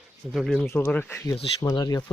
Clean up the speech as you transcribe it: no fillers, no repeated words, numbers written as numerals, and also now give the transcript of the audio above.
Müdürlüğümüz olarak yazışmalar yapıldı.